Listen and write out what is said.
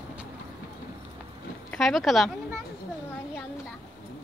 Kay bakalım. Anne ben de sallanacağım da.